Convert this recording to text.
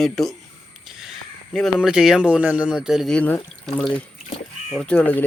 ഇട്ടു. ഇനിയിപ്പോൾ നമ്മൾ ചെയ്യാൻ പോകുന്നത് എന്തെന്ന് വെച്ചാൽ ഇതിൽ നിന്ന് നമ്മളിത് കുറച്ച് വെള്ളം.